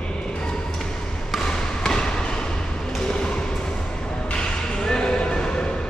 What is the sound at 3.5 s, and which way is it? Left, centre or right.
Music, left.